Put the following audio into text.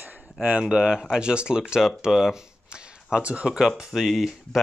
And I just looked up how to hook up the